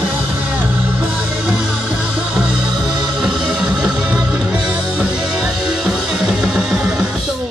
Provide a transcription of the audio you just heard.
Burning out, come on, you add, you add, you add, you add, you add, you add. So.